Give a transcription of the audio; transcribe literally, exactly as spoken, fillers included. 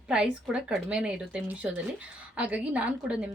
Price ಕೂಡ ಕಡಿಮೆನೇ ಇರುತ್ತೆ ಮೀಶೋದಲ್ಲಿ. ಹಾಗಾಗಿ ನಾನು ಕೂಡ ನಿಮ್ಗೆ.